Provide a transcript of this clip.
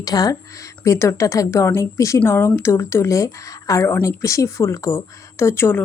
পিঠার ভেতরটা থাকবে অনেক বেশি নরম তুলতুলে আর অনেক বেশি ফুলকো। তো চলুন।